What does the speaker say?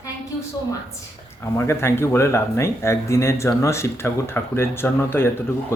Thank you so much. আমাকে thank you বলে লাভ নেই, একদিনের জন্য শিব ঠাকুরের জন্য তো এতটুকু।